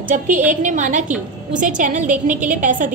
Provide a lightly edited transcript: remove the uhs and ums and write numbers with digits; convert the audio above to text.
जबकि एक ने माना कि उसे चैनल देखने के लिए पैसा।